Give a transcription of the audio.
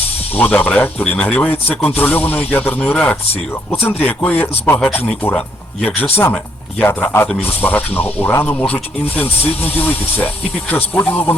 Вода в реакторі нагрівається контрольованою ядерною реакцією, у центрі якої збагачений уран. Як же саме? Ядра атомів збагаченого урану можуть інтенсивно ділитися, і під час поділу вони